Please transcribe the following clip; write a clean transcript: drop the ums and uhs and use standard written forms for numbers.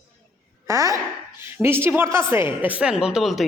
হ্যাঁ, বৃষ্টি পড়তাছে দেখছেন, বলতে বলতেই।